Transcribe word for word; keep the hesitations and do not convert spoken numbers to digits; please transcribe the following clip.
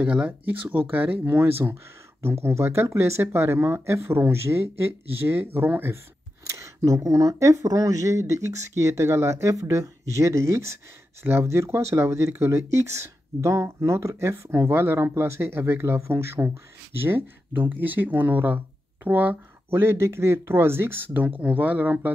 Égal à x au carré moins un. Donc on va calculer séparément f rond g et g rond f. Donc on a f rond g de x qui est égal à f de g de x. Cela veut dire quoi? Cela veut dire que le x dans notre f, on va le remplacer avec la fonction g. Donc ici, on aura trois. Au lieu d'écrire trois x, donc on va le remplacer.